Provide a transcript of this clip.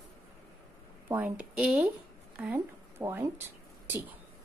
Point A and point T.